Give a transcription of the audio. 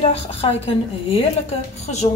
Vanmiddag ga ik een heerlijke, gezonde.